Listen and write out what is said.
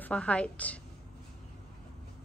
For height.